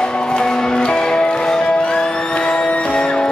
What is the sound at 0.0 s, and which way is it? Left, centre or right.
Music, left.